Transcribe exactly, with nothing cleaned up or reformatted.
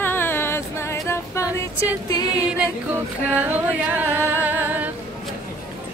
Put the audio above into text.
Znaj da falit će ti neko kao ja.